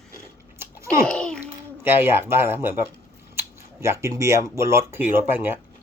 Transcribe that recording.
แกอยากได้นะเหมือนแบบ อยากกินเบียร์บนรถขี่รถไปอย่างเงี้ย